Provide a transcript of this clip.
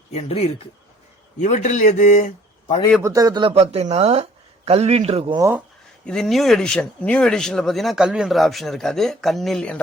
என்று இருக்கு. இவற்றில் எது? பழைய புத்தகத்தில் பார்த்தீங்கன்னா கல்வின்னு இருக்கும். இது new edition. New எடிஷனில் பார்த்தீங்கன்னா கல்வி என்ற ஆப்ஷன் இருக்காது, கண்ணில் என்ற.